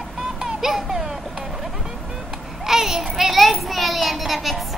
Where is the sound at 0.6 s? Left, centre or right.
Centre.